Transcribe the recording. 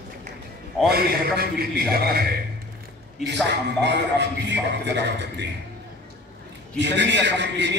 और ये रकम कितनी ज्यादा है, इसका अंदाज आप इसी बात से लगा सकते हैं। कितनी रकम के लिए।